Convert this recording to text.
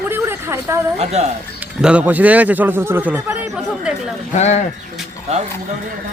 উড়ে উড়ে খায় তাহলে। দাদা পয়সা দিয়ে গেছে, চলো চলো চলো চলো। এই প্রথম দেখলাম। হ্যাঁ।